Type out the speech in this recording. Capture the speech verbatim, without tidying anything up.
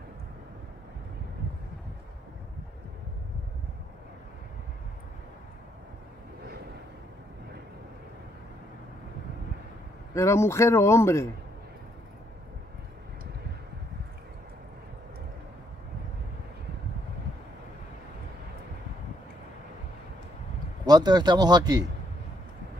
¿Era mujer o hombre? ¿Cuántos estamos aquí?